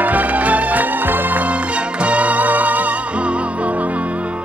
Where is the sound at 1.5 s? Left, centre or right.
Right.